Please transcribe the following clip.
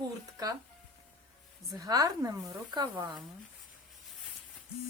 Куртка з гарними рукавами.